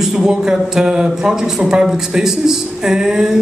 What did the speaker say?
Used to work at Projects for Public Spaces and